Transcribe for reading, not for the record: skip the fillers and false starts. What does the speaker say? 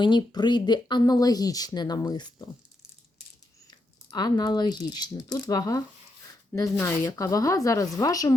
Мені прийде аналогічне намисто. Аналогічне. Тут вага, не знаю, яка вага, зараз зважимо.